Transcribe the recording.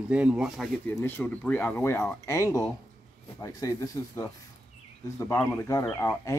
And then once I get the initial debris out of the way, I'll angle, like say this is the bottom of the gutter, I'll